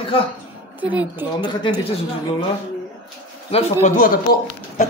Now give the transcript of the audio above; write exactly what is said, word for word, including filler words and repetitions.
Kha lawm kha ten ti chu zuk zuk lo la. Lal fapa duata pawh.